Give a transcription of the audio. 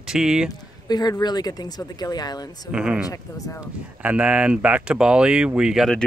Tea. We heard really good things about the Gili Islands, so we want to check those out. And then back to Bali, we got to do